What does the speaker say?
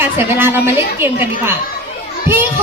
การเสียเวลาเรามาเล่นเกมกันดีกว่า พี่ข